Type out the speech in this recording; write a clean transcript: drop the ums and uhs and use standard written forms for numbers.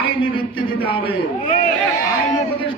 আইনি ভিত্তি দিতে হবে। আইন উপদেষ্টা।